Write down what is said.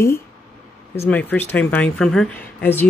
This is my first time buying from her. As you